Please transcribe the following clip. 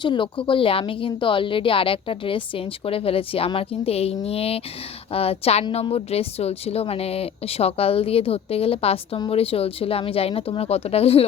লক্ষ্য করলে আমি কিন্তু অলরেডি আর একটা ড্রেস চেঞ্জ করে ফেলেছি। আমার কিন্তু এই নিয়ে 4 নম্বর ড্রেস চলছিল, মানে সকাল দিয়ে ধরতে গেলে 5 নম্বরই চলছিল। আমি জানি না তোমরা কতটা।